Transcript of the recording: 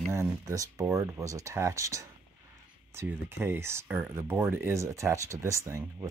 And then this board was attached to the case, or the board is attached to this thing with